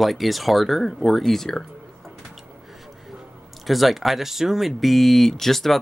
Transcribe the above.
Like, is harder or easier? Because, like, I'd assume it'd be just about